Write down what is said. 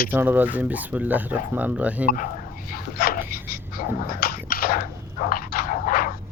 রাজিম, বিসমিল্লাহির রহমানির রহিম।